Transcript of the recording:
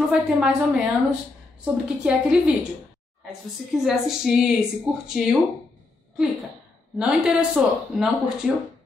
Vai ter mais ou menos sobre o que que é aquele vídeo. Aí se você quiser assistir, se curtiu, clica. Não interessou, não curtiu?